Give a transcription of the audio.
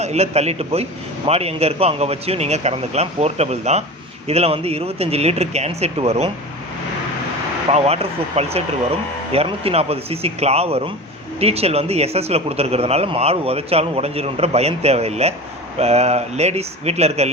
இல்லை தள்ளிட்டு போய் மாடு எங்கே இருக்கோ அங்கே வச்சும் நீங்கள் கறந்துக்கலாம். போர்ட்டபிள் தான். இதில் வந்து 25 litre can set வரும், வாட்டர் ப்ரூஃப் பல்சேட்டர் வரும், 240 சிசி கிளா வரும். டீச்சல் வந்து எஸ்எஸ்ல கொடுத்துருக்கிறதுனால மாடு உதைச்சாலும் உடஞ்சிருன்ற பயம் தேவையில்லை. லேடிஸ் வீட்டில் இருக்க.